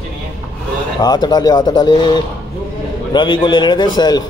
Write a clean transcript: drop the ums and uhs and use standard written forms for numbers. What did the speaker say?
हाथ डाले, हाथ डाले, रवि को ले लेने थे सेल्फ।